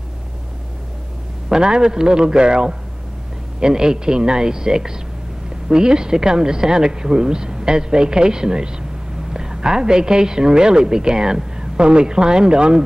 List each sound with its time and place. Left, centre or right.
1.5 s a woman's voice: right